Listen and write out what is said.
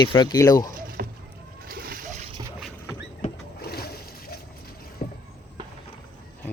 Per kilo.